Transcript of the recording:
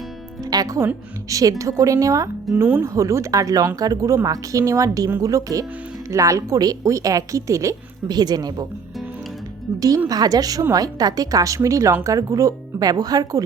এখন সেদ্ধ করে নেওয়া নুন, হলুদ আর লঙ্কার গুঁড়ো মাখিয়ে নেওয়া ডিমগুলোকে লাল করে ওই একই তেলে ভেজে নেব। ডিম ভাজার সময় তাতে কাশ্মীরি লঙ্কার গুঁড়ো ব্যবহার করলে।